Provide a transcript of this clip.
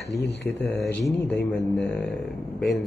تحليل كده جيني دايما بقينا.